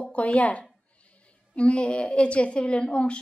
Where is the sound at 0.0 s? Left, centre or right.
Left.